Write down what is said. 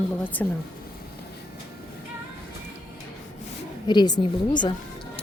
Була ціна. Різні блузи.